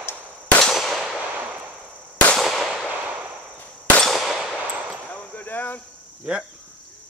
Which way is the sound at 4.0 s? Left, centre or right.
Centre.